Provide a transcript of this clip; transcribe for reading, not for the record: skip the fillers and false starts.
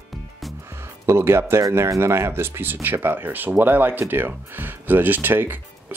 Little gap there and there, and then I have this piece of chip out here. So what I like to do is I just take